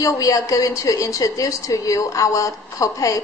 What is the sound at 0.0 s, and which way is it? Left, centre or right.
A woman's voice, left.